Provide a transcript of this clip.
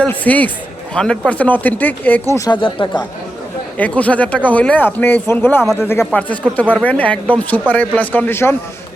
6, 100% authentic, 21,000 টাকা। 21,000 টাকা হইলে আপনি এই ফোনগুলো আমাদের থেকে পারচেস করতে পারবেন, একদম super A+ condition.